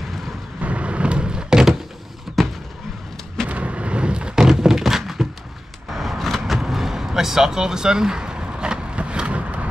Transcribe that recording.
I suck all of a sudden?